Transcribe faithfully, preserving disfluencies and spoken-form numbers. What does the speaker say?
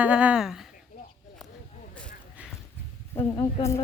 เบิ่งเอากัน.